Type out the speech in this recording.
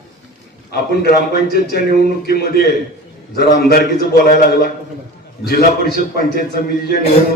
आपण ग्रामपंचायतच्या निवडणुकीमध्ये जर आमदारकीचं बोलायला लागला, जिल्हा परिषद पंचायत समितीच्या निवडणुकीत.